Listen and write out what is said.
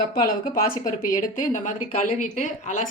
Cup அளவுக்கு பாசிப்பருப்பு எடுத்து இந்த மாதிரி கழுவிட்டு அலசி.